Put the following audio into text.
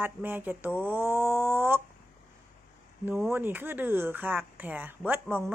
แม่จะตก หนูนี่คือดื้อคักแท้เบิดหมอง